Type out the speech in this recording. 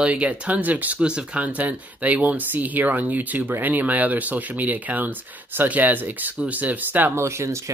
You get tons of exclusive content that you won't see here on YouTube or any of my other social media accounts, such as exclusive stop motions,